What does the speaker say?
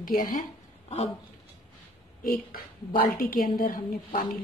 गया है। अब एक बाल्टी के अंदर हमने पानी।